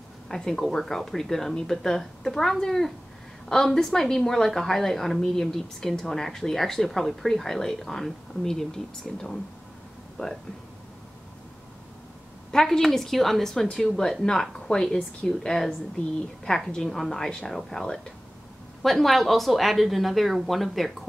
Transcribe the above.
I think will work out pretty good on me. But the bronzer, this might be more like a highlight on a medium deep skin tone, actually. Actually, a probably pretty highlight on a medium deep skin tone. But packaging is cute on this one too, but not quite as cute as the packaging on the eyeshadow palette. Wet n Wild also added another one of their